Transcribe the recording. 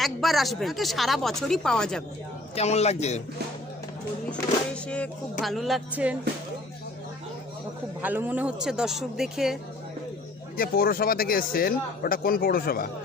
একবার আসবেন, সারা বছরই পাওয়া যাবে। কেমন লাগছে? কর্মী সভায় এসে খুব ভালো লাগছেন, খুব ভালো মনে হচ্ছে দর্শক দেখে। যে পৌরসভা থেকে এসেছেন, ওটা কোন পৌরসভা?